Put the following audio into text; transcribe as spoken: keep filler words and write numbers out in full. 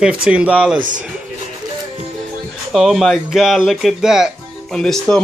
fifteen dollars. Oh my God, look at that. And they still